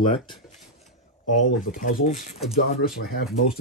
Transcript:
Collect all of the puzzles of Donruss, and I have most